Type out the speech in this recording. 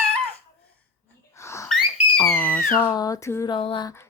어서 들어와.